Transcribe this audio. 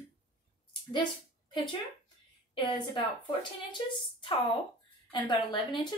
This picture is about 14 inches tall and about 11 inches